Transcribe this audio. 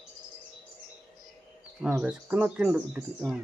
ആ വിശക്കുന്നൊക്കെ ഉണ്ട് കുട്ടിക്ക്.